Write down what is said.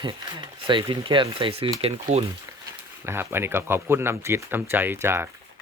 ใส่พิณแคนใส่ซื้อแก่นคูน นะครับ อันนี้ก็ขอบคุณน้ำจิตน้ำใจจาก